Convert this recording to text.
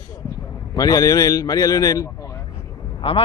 María Leonel, María Leonel.